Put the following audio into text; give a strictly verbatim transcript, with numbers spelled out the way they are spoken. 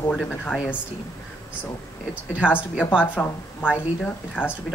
Hold him in high esteem. So it, it has to be, apart from my leader, it has to be.